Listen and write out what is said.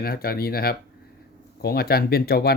นะครับจากนี้นะครับ ของอาจารย์เบญจวรรณ